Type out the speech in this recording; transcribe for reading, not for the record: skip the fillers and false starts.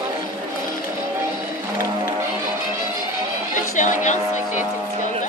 They're showing else like dancing skills.